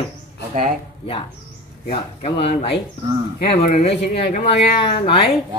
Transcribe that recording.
Ok. Dạ. Rồi, cảm ơn anh Bảy. Ừ. Ha, một lần nữa xin cảm ơn nha anh Bảy.